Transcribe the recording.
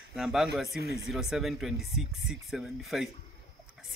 Namba yangu ya simu ni 0726 675.